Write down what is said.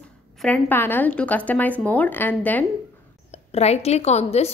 front panel to customize mode and then right click on this